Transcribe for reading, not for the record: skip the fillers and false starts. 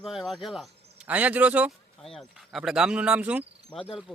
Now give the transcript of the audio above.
ભાઈ વાઘેલા. અહીંયા જ રહો છો? અહીંયા જ. આપણે ગામનું નામ શું? બાદલપુર.